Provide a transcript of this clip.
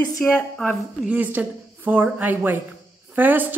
This yet, I've used it for a week. First